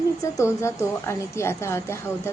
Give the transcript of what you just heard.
तोल जातो आणि ती आता त्या हौदात.